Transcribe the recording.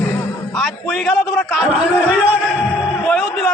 আজ পড়ে গেল তোমরা কাজ। বইও দিবা।